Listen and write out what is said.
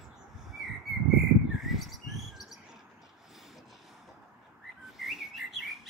(no speech)